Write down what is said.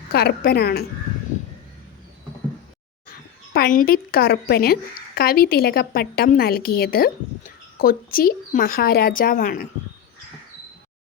കറുപ്പനാണ്. പണ്ഡിറ്റ് കറുപ്പന് കവിതിലകപ്പട്ടം നൽകിയത് കൊച്ചി മഹാരാജാവാണ്.